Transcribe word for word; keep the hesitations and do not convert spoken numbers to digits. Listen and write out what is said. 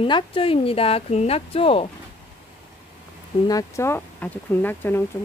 극락조입니다. 극락조. 극락조. 아주 극락조는 좀.